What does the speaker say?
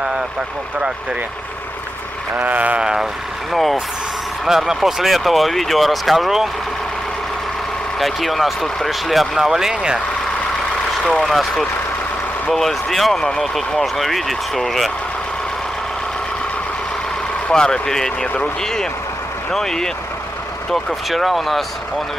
Таком тракторе. Ну, наверное, после этого видео расскажу, какие у нас тут пришли обновления, что у нас тут было сделано. Ну, тут можно видеть, что уже фары передние другие. Ну и только вчера у нас он